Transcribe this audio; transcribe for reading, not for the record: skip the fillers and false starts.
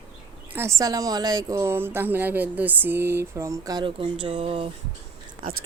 আসসালামু আলাইকুম, তাহমিনা ফেরদৌসি ফ্রম কারুকুঞ্জ। আজকে।